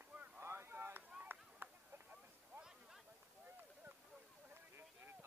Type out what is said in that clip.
All right, guys.